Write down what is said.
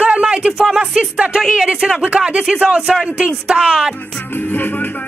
God Almighty, for my sister to hear this, you know, because this is how certain things start.